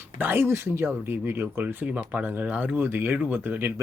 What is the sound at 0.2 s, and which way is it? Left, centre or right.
Speech, right.